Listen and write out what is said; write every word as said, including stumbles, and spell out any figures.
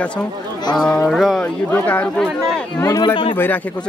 छौँ र यो डोकाहरूको मोलमोलाई पनि भइराखेको छ।